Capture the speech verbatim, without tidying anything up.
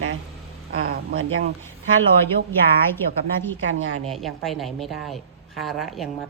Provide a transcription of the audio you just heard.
นะ อ่าเหมือนยังถ้ารอยกย้ายเกี่ยวกับหน้าที่การงานเนี่ยยังไปไหนไม่ได้ ภาระยังมา